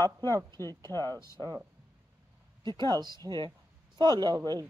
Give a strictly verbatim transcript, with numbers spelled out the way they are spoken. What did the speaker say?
Pablo Picasso. Because he followed.